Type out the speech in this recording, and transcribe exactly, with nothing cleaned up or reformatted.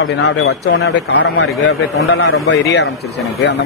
அப்படின்னா அப்படியே வச்ச உடனே அப்படியே காரமா இருக்கு. அப்படியே தொண்டெல்லாம் ரொம்ப எரிய ஆரம்பிச்சிருச்சு எனக்கு. அந்த.